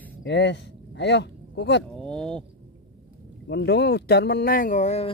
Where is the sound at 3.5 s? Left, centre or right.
Left.